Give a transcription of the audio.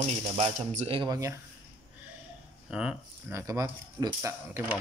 Thì là 350 các bác nhé. Đó là các bác được tặng cái vòng.